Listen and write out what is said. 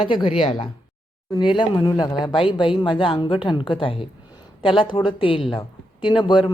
घरी आला. सुनेला म्हणू लागला, बाई बाई, माझं अंग ठणकत आहे, त्याला थोडं तेल लाव. तिनं बरं.